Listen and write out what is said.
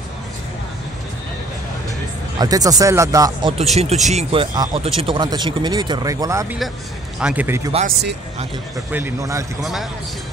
Altezza sella da 805 a 845 mm, regolabile anche per i più bassi, anche per quelli non alti come me.